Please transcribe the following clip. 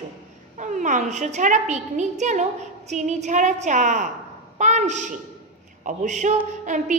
মাংস ছাড়া পিকনিক যেন চিনি ছাড়া চা, পানসে। অবশ্য।